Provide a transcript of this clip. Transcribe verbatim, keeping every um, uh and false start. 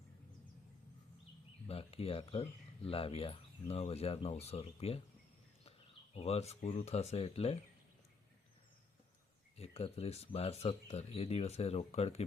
બાકી આગળ લાવ્યા નવ હજાર નવસો રૂપિયા. વર્ષ પૂરું થશે એટલે એકત્રીસ બાર સત્તર, એ દિવસે રોકડ.